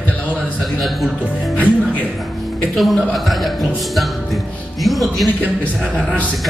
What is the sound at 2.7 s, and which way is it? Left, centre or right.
Speech, centre.